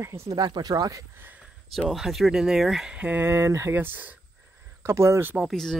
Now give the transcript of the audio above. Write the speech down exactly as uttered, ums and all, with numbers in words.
It's in the back of my truck. So I threw it in there, and I guess a couple other small pieces.